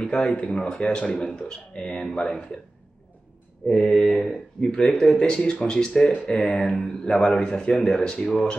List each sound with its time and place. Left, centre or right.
0.0 s speech: left
3.6 s speech: centre